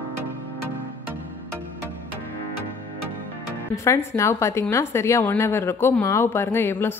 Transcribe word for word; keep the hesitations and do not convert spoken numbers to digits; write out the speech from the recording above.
Friends, now பார்த்தீங்கன்னா சரியாக one hour இருக்கும். மாவு பாருங்கள் எவ்வளோ.